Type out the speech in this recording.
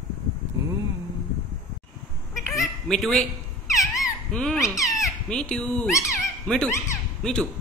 Mithu. Mithu Mithu Mithu.